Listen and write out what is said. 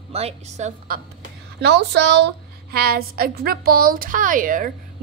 Myself up. And also has a Gripple tire.